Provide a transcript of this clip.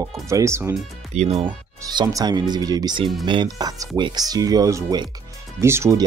Very soon, you know, sometime in this video you'll be seeing men at work, serious work. This road.